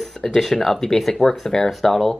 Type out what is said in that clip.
Edition of the basic works of Aristotle.